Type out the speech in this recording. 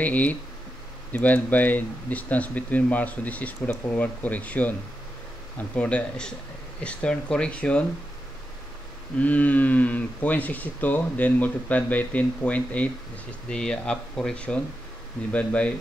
8 divided by distance between marks. So this is for the forward correction. And for the astern correction, 0.62 then multiplied by 10.8. This is the up correction, divided by